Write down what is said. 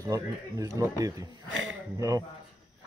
It's not easy. No.